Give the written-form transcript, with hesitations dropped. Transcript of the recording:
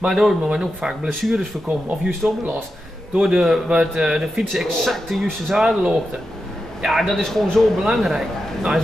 Maar door worden ook vaak blessures voorkomen of juist opgelost. Door de fiets exact de juiste zadelhoogte. Ja, dat is gewoon zo belangrijk. Nou,